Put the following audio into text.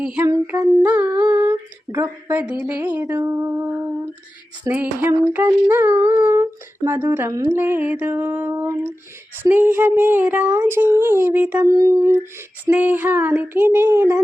స్నేహం కన్నా గొప్పది లేదు, స్నేహం కన్నా మధురం లేదు. స్నేహమే జీవితం, స్నేహానికి.